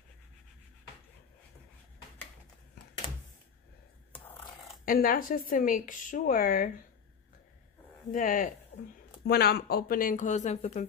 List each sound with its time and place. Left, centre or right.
4.8 s speech: left
8.1 s speech: left